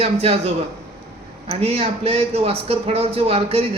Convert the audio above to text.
आमचे आजोबा आणि आपल्या एक वास्कर फडावरचे वारकरी.